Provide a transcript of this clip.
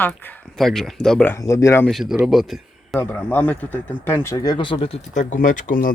Także, dobra, zabieramy się do roboty. Dobra, mamy tutaj ten pęczek. Ja go sobie tutaj tak gumeczką na